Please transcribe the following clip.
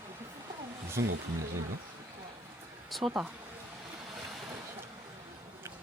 무슨 거품이지 이거? 소다.